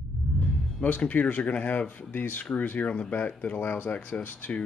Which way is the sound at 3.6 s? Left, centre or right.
Left.